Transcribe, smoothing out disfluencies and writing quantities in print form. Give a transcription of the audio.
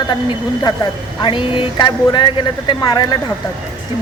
आणि निघून जातात आणि काय बोलायला गेलं तर ते मारायला धावतात. ती.